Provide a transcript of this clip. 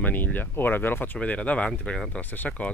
Maniglia. Ora ve lo faccio vedere davanti perché tanto è la stessa cosa.